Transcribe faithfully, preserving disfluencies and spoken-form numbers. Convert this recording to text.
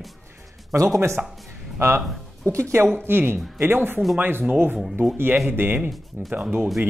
Mas vamos começar. Uh, o que que é o I R I M? Ele é um fundo mais novo do I R D M, então, do, do